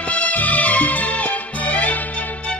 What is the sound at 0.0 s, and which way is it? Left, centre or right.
Music, left.